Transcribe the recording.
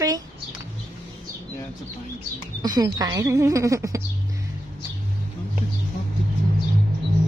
Tree? Yeah, it's a pine tree. Pine.